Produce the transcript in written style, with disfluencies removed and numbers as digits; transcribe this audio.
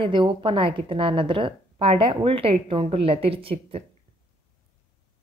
ಇದು ಓಪನ್ ಆಗಿತ್ತು. ನಾನು ಅದ್ರ ಪಾಡೆ ಉಲ್ಟೆ ಇಟ್ಟು ಉಂಟುಲ್ಲ ತಿರ್ಚಿತ್ತು.